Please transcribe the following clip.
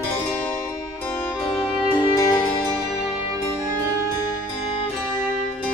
(no speech)